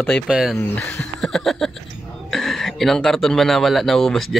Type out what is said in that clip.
Patay pa yan. Ilang karton ba na wala naubos dyan?